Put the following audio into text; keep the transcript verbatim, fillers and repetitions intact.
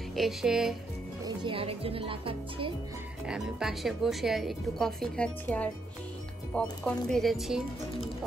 এসে এই যে আরেকজনে লাফাচ্ছে, আর আমি পাশে বসে একটু কফি খাচ্ছি আর পপকর্ন ভেজেছি।